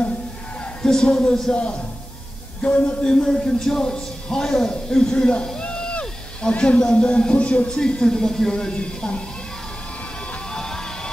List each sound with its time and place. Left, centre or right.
0.8 s a man's voice: centre
1.5 s speech: left
3.1 s a man's voice: centre
5.6 s a sound: left
6.8 s speech: left
10.5 s music: centre